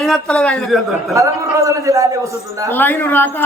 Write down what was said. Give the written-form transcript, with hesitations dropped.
వస్తలేదు ఆయన. 13 రోజుల నుంచి లైన్ వస్తుందా? లైన్ రాక.